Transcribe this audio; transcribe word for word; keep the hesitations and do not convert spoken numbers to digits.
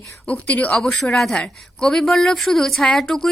উক্তিটি অবশ্য রাধার। কবিবল্লভ শুধু ছায়াটুকুই।